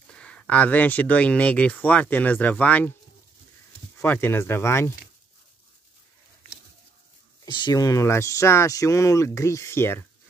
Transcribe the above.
Avem și doi negri foarte năzdrăvani. Foarte năzdrăvani. Și unul așa și unul gri fier.